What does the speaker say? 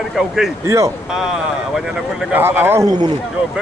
Kaw kay. Iyo. Ah, awa ɲana golle nga. Awa humunu. Yo, be